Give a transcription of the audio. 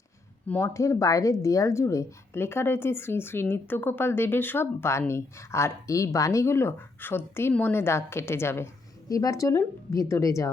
মঠের বাইরের দেয়াল জুড়ে লেখা রয়েছে শ্রী শ্রী নিত্যগোপাল দেবের সব বাণী, আর এই বাণীগুলো সত্যিই মনে দাগ কেটে যাবে। এবার চলুন ভেতরে যাওয়া।